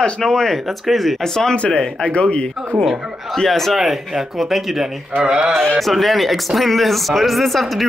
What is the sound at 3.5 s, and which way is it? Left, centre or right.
Speech, centre.